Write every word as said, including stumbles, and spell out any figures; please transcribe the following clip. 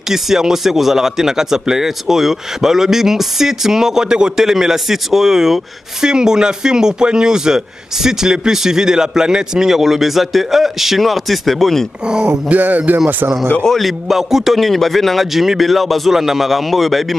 Kisi yango se kozalaka te na kati ya planète oyo. Balobi site moko te kotelemela site oyo oyo Fimbu na Fimbu point news, site le plus suivi de la planète. Mingi ya koloba eza te. Eh, Chinois artiste, boni? Oh, bien, bien, masana. Donc oyo libaku to nini? Bavie nanga Jimmy Belao bazolanda makambo oyo bayebi.